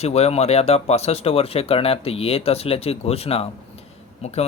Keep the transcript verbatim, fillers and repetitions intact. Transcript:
वयोमर्यादा पासष्ट वर्षे करण्यात येत असल्याची घोषणा मुख्यमंत्री.